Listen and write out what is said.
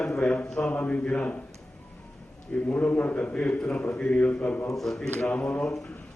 Health సంబంధించిన ఈ మూడు కూడా పెద్ద ఎత్తున ప్రతి నియోజకవర్గంలో, ప్రతి గ్రామంలో.